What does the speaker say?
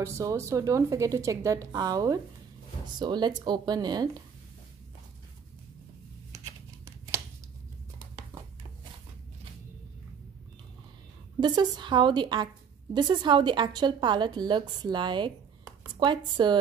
So don't forget to check that out. So let's open it. This is how the actual palette looks like. It's quite